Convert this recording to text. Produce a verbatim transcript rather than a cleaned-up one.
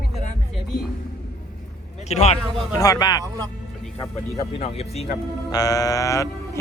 คิดฮอดคิดฮอดมาก สวัสดีครับสวัสดีครับพี่น้อง FC ครับ เอ่อ